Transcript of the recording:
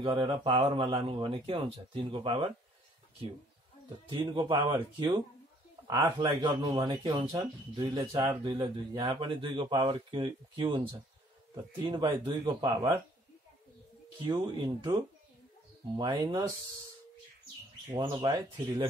गरेर पावरमा लानु भने के हुन्छ? 3को पावर क्यू। त 3को पावर क्यू 8लाई गर्नु भने के हुन्छ? 2ले 4, 2ले 2, यहाँ पनि 2को पावर क्यू हुन्छ। त 3 by 2को power q into minus 1 by 3।